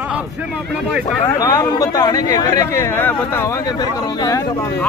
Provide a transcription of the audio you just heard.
काम बताने के करे के है, बतावांगे फिर करोगे।